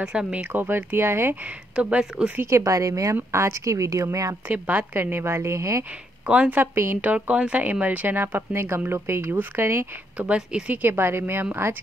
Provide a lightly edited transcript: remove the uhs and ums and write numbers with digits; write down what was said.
सा मेकओवर दिया है। तो बस उसी के बारे में हम आज की वीडियो में आपसे बात करने वाले हैं। कौन सा पेंट और कौन सा इमल्शन आप अपने गमलों पे यूज़ करें, तो बस इसी के बारे में हम आज।